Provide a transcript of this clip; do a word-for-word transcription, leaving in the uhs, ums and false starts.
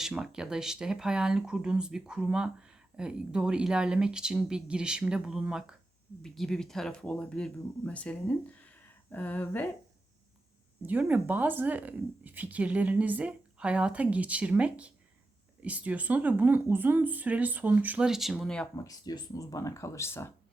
Ya da işte hep hayalini kurduğunuz bir kuruma doğru ilerlemek için bir girişimde bulunmak gibi bir tarafı olabilir bu meselenin. Ve diyorum ya, bazı fikirlerinizi hayata geçirmek istiyorsunuz ve bunun uzun süreli sonuçlar için bunu yapmak istiyorsunuz bana kalırsa.